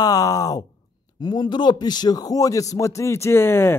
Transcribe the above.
Мундропище ходит, смотрите!